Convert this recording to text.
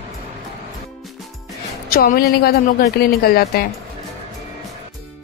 Chowmein लेने के बाद हम लोग घर के लिए निकल जाते हैं।